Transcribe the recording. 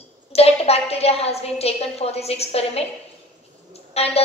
That bacteria has been taken for this experiment, and the